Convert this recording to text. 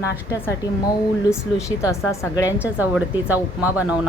नाश्त्यासाठी मऊ लुसलुशीत असा सगळ्यांच्याच आवडतीचा उपमा बनवणार.